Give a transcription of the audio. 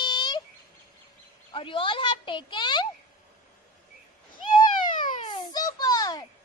Are you all have taken? Yes! Super!